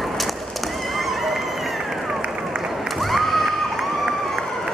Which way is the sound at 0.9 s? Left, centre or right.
Centre.